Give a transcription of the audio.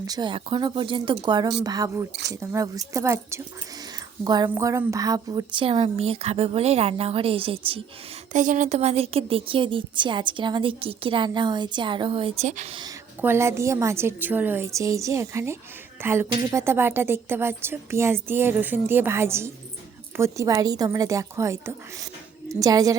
এখনও পর্যন্ত গরম ভাব উঠছে, তোমরা বুঝতে পারছো, গরম গরম ভাব উঠছে। আমার মেয়ে খাবে বলে রান্নাঘরে এসেছি, তাই জন্য তোমাদেরকে দেখিয়ে দিচ্ছি আজকের আমাদের কী কী রান্না হয়েছে। আরও হয়েছে কলা দিয়ে মাছের ঝোল হয়েছে। এই যে এখানে থালকুনি পাতা বাটা দেখতে পাচ্ছ, পেঁয়াজ দিয়ে রসুন দিয়ে ভাজি, প্রতিবারই তোমরা দেখো হয়তো, যারা যারা।